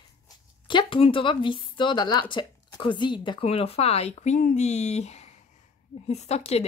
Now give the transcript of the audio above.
Che appunto va visto dalla, cioè così, da come lo fai, quindi mi sto chiedendo.